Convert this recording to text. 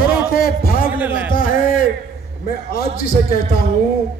को भाग लगाता है। मैं आज जी से कहता हूं।